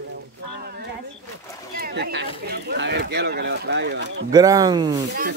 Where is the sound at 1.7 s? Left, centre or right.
Right.